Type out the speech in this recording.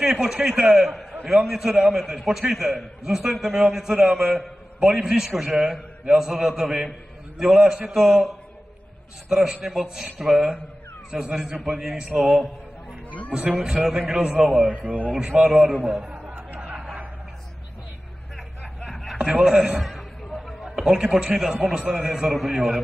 Počkejte, my vám něco dáme teď, počkejte, zůstaňte, my vám něco dáme. Bolí bříško, že? Já se na to vím. Ty vole, až mě to strašně moc štve, chtěl jsem říct úplně jiný slovo, musím mu předat ten grill znova, jako, už má dva doma. Ty vole, holky, počkejte, aspoň dostanete něco dobrýho, ne?